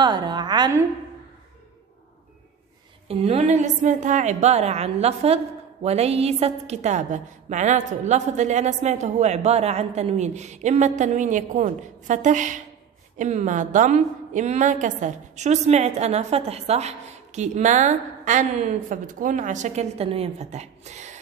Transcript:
عن النون اللي سمعتها عبارة عن لفظ وليست كتابة، معناته اللفظ اللي أنا سمعته هو عبارة عن تنوين، إما التنوين يكون فتح، إما ضم، إما كسر. شو سمعت أنا؟ فتح، صح؟ ما أن، فبتكون على شكل تنوين فتح.